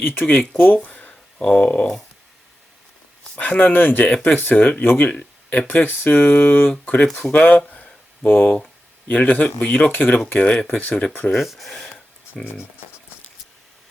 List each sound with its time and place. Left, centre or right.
0.1 s speech: left
0.9 s a sound: left
1.5 s speech: left
3.2 s speech: left
11.3 s speech: centre